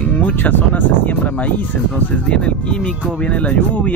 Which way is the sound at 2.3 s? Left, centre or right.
Centre.